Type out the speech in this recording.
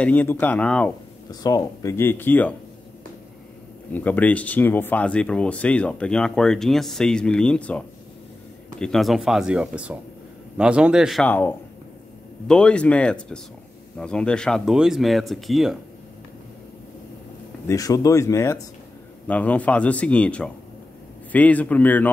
Galerinha do canal, pessoal, peguei aqui, ó, um cabrestinho, vou fazer pra vocês, ó. Peguei uma cordinha 6 milímetros, ó. O que que nós vamos fazer, ó, pessoal? Nós vamos deixar, ó, 2 metros, pessoal. Nós vamos deixar 2 metros aqui, ó. Deixou 2 metros. Nós vamos fazer o seguinte, ó. Fez o primeiro nó.